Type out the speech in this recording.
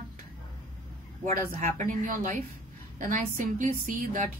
What has happened in your life, then I simply see that